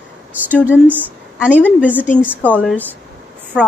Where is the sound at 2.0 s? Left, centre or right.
Centre.